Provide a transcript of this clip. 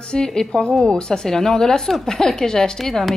Et poireaux, ça c'est le nom de la soupe que j'ai acheté dans mes